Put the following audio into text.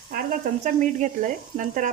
अर्धा चमचा मीठ घेतलं आहे. नंतर.